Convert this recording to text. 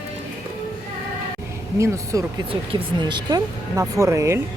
Мінус 40% знижки на форель.